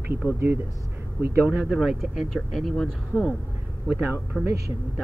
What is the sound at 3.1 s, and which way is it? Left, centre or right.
Speech, centre.